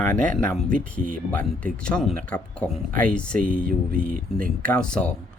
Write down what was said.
มาแนะนำวิธีบันทึกช่องนะครับของ ICUV 192